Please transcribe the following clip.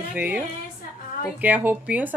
Veio. Porque a roupinha.